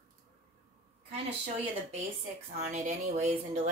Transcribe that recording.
Kind of show you the basics on it anyways, and to let